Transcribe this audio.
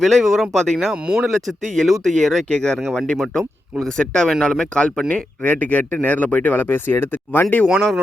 விலை விவரம் பார்த்தீங்கன்னா 3,75,000 ரூபாய் கேட்குறாருங்க வண்டி மட்டும். உங்களுக்கு செட்டாக வேணாலுமே கால் பண்ணி ரேட்டு கேட்டு நேரில் போயிட்டு விலை பேசி எடுத்து வண்டி ஓனர்.